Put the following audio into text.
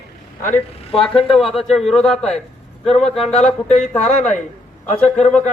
आणि पाखंडवादाच्या विरोधात आहेत. कर्मकांडाला कुठेही थारा नाही. अशा कर्मकांड.